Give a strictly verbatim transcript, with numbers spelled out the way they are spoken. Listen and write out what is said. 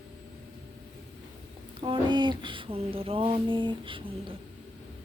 অনেক সুন্দর, অনেক সুন্দর।